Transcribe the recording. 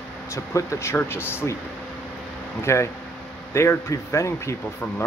to put the church asleep. Okay? They are preventing people from learning.